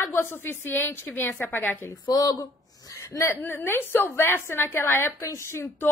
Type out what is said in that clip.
Água suficiente que viesse apagar aquele fogo. Nem se houvesse naquela época extintor.